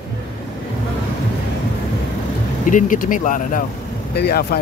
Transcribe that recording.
You didn't get to meet Lana, no. Maybe I'll find